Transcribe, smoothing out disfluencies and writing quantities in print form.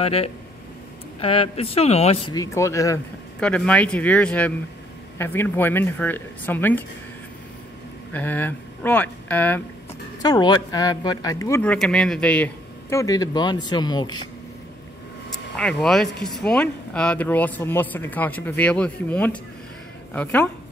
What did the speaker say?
But it's still nice if you got a mate of yours having an appointment for something. Right, it's alright, but I would recommend that they don't do the bun so much. Alright, well, that's just fine. There are also mustard and ketchup available if you want. Okay.